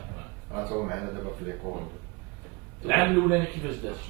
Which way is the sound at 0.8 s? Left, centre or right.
Centre.